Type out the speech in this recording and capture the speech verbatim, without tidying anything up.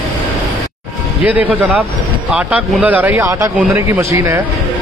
ये देखो जनाब, आटा गूंदा जा रहा है, ये आटा गूंदने की मशीन है।